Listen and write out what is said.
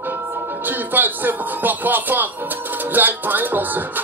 357 Papa Farm, life minus.